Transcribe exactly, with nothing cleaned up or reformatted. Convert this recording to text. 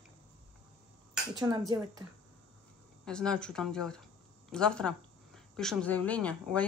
И что нам делать-то? Я знаю, что там делать. Завтра пишем заявление. Увольнение.